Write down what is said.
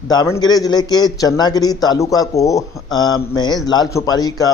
दावणगेरे जिले के चन्नागिरी तालुका को में लाल सुपारी का